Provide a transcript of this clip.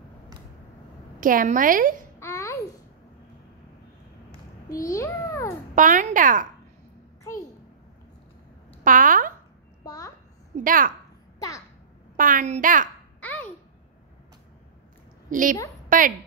Camel. I. Yeah. Panda. K. Pa. Pa. Da. Da. Panda. I. Leopard.